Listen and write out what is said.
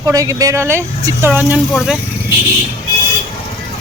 করে বেরোলে চিত্তরঞ্জন পড়বে।